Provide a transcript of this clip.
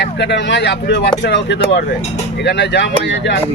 এক কাটার মাছ আতুরে বাচ্চারাও খেতে পারবে। এখানে যা মাছ আছে।